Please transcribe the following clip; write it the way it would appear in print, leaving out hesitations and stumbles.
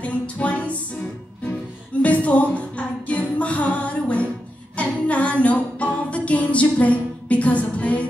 Think twice before I give my heart away. And I know all the games you play because I play.